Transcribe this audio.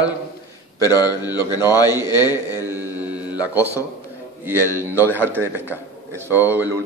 Pero lo que no hay es el acoso y el no dejarte de pescar. Eso es lo